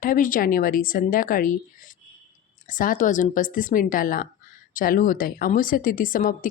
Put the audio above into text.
28 जानेवारी संध्याकाळी 7 वाजून 35 मिनिटाला चालू होत आहे. अमावस्या तिथी समाप्ती.